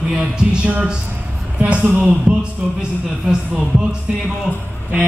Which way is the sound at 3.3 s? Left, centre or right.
Centre.